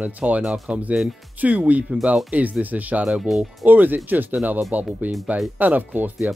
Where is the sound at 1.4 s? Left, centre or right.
Right.